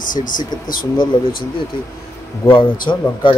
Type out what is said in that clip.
ସେଇଠି ସେ କେତେ ସୁନ୍ଦର ଲଗେଇଛନ୍ତି। ଏଠି ଗୁଆ ଗଛ, ଲଙ୍କା।